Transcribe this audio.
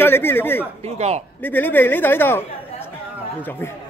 呢邊呢邊。邊個？呢邊呢邊呢度呢度。左邊左邊。